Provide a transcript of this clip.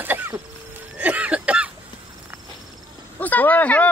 Ustad.